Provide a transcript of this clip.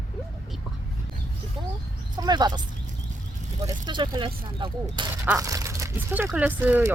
이뻐. 그리고 선물 받았어. 이번에 special class 한다고. 아, 이 special class.